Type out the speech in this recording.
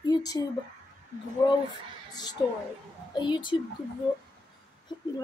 YouTube growth story. A YouTube.